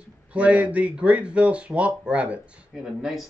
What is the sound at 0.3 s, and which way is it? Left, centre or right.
Speech, centre.